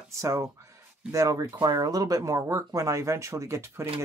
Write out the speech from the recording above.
So that'll require a little bit more work when I eventually get to putting it.